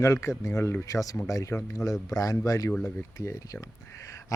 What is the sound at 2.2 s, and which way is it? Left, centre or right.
Speech, left.